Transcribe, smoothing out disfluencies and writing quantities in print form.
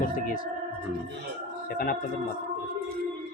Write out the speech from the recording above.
করতে গিয়েছিল, সেখানে আপনাদের মারধর করেছে।